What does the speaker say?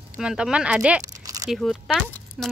Teman-teman, adek di hutan.